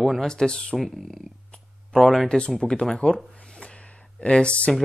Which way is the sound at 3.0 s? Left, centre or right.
Left.